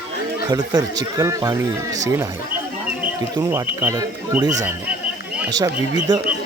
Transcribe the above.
खडतर चिखल पाणी शेण आहे, तिथून वाट काढत पुढे जाणं, अशा विविध.